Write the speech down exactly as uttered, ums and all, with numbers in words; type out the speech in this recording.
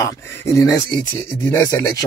In the next eight years, in the next election.